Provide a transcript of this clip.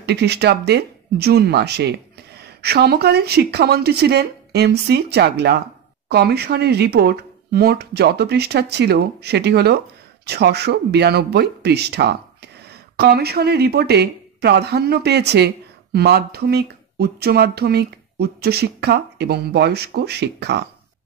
খ্রিস্টাব্দের জুন মাসে। সমকালীন শিক্ষামন্ত্রী ছিলেন MC Chagla. কমিশনের রিপোর্ট মোট যত পৃষ্ঠা ছিল সেটি হল 692 পৃষ্ঠা। কমিশনের রিপোর্টে প্রাধান্য পেয়েছে মাধ্যমিক, উচ্চ মাধ্যমিক, উচ্চশিক্ষা এবং বয়স্ক শিক্ষা।